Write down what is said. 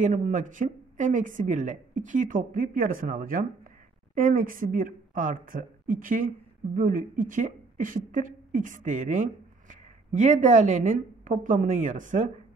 Değerini bulmak için m-1 ile 2'yi toplayıp yarısını alacağım. M-1 artı 2 bölü 2 eşittir x değeri. Y değerlerinin toplamının yarısı.